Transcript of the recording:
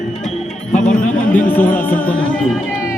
हा वर्धापन दिन सोहळा संपन्न होतो.